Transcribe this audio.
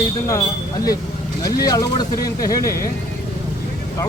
ಇದನ್ನ ಅಲ್ಲಿ ನಲ್ಲಿ ಅಳವಡಿಸ್ರಿ ಅಂತ ಹೇಳಿ.